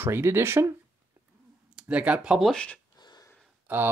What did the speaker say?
Trade edition that got published.